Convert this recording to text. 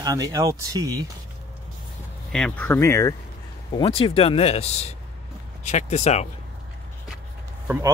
On the LT and Premier. But once you've done this, check this out. From all